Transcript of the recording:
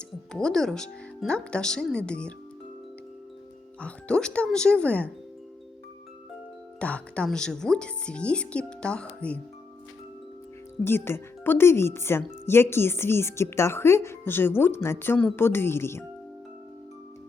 У подорож на пташиний двір. А хто ж там живе? Так, там живуть свійські птахи. Діти, подивіться, які свійські птахи живуть на цьому подвір'ї.